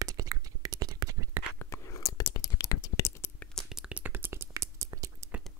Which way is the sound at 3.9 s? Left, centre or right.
Right.